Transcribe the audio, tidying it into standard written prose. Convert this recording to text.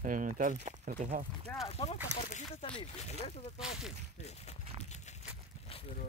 Pavimentar el calzado. O sea, solo esta partecita está limpia, el resto está todo así. Sí. Pero